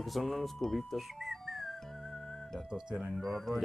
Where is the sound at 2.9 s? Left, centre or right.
Centre.